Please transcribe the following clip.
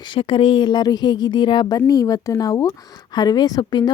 ವೀಕ್ಷಕರೇ, ಎಲ್ಲರೂ ಹೇಗಿದ್ದೀರಾ? ಬನ್ನಿ, ಇವತ್ತು ನಾವು ಹರವೆ ಸೊಪ್ಪಿಂದ.